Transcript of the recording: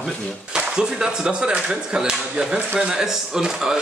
Mit mir. So viel dazu. Das war der Adventskalender. Die Adventskalender S und